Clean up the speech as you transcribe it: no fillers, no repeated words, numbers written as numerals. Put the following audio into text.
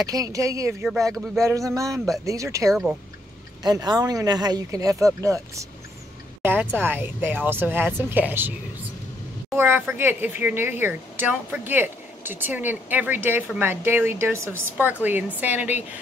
I can't tell you if your bag will be better than mine, but these are terrible. And I don't even know how you can F up nuts. That's all right. They also had some cashews. Before I forget, if you're new here, don't forget to tune in every day for my daily dose of sparkly insanity.